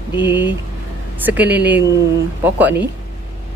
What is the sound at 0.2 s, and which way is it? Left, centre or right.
A woman's voice, centre.